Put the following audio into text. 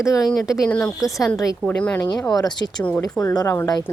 ഇത് കഴിഞ്ഞിട്ട് പിന്നെ നമുക്ക് സെൻറ്ററിൽ കൂടി വേണമെങ്കിൽ ഓരോ സ്റ്റിച്ചും കൂടി ഫുള്ള് റൗണ്ടായിട്ട്.